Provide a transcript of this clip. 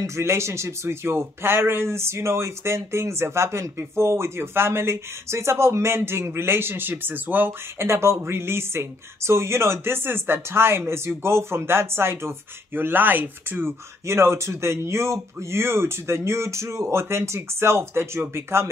Relationships with your parents, you know, if then things have happened before with your family. So it's about mending relationships as well and about releasing. So, you know, this is the time as you go from that side of your life to, you know, to the new you, to the new true authentic self that you're becoming.